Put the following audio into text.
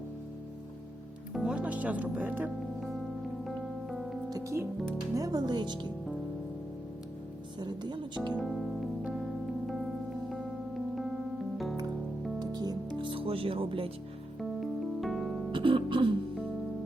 Можна ще зробити такі невеличкі серединочки, такі схожі роблять.